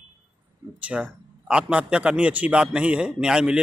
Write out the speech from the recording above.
अच्छा, आत्महत्या करनी अच्छी बात नहीं है, न्याय मिले।